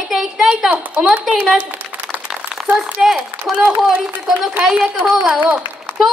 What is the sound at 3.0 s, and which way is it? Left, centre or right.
Speech, centre.